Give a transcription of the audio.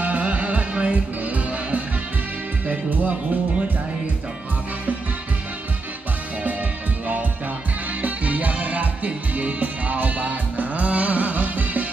ไม่กลัว แต่กลัวหัวใจจะพัง บางกอกหลอกจังที่ยังรักจริงๆชาวบ้านนา